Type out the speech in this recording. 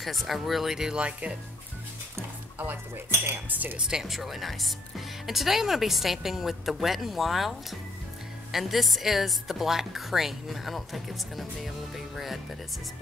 Because I really do like it. I like the way it stamps too. It stamps really nice. And today I'm going to be stamping with the Wet n Wild. And this is the black cream. I don't think it's going to be able to be read, but it's this.